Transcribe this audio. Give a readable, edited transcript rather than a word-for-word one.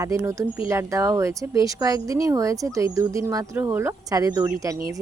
ছাদে নতুন পিলার দেওয়া হয়েছে, বেশ কয়েকদিনই হয়েছে, তো এই দুদিন মাত্র হলো ছাদে দড়িটা নিয়েছে।